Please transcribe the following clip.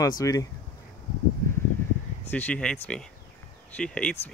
On, sweetie. See, she hates me. She hates me.